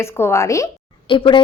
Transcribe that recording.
చేసుకోవాలి. ఇప్పుడు.